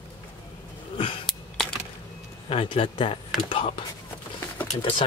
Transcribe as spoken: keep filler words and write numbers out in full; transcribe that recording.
And like that, and pop. And that's how.